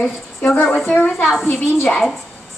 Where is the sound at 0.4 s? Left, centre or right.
Left.